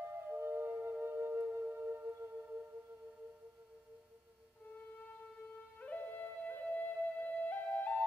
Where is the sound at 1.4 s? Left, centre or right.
Right.